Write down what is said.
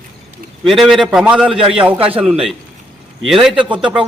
వేరే వేరే ప్రమాదాలు జరిగే అవకాశాలు ఉన్నాయి. ఏదైతే కొత్త ప్రభుత్వం.